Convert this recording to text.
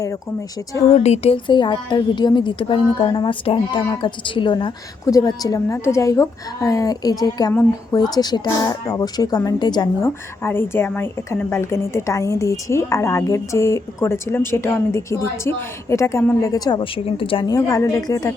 এরকম এসেছে। পুরো ডিটেলস এই আর্টটার ভিডিও আমি দিতে পারিনি, কারণ আমার স্ট্যান্ডটা আমার কাছে ছিল না, খুঁজে পাচ্ছিলাম না। তো যাই হোক, এই যে কেমন হয়েছে সেটা অবশ্যই কমেন্টে জানিও। আর এই যে আমার এখানে ব্যালকনিতে টানিয়ে দিয়েছি, আর আগের যে করেছিলাম সেটাও আমি দেখিয়ে দিচ্ছি। এটা কেমন লেগেছে অবশ্যই কিন্তু জানিও। ভালো লেগে থাকলে।